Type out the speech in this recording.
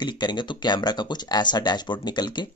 click करेंगे तो camera का कुछ ऐसा डैशबोर्ड निकल के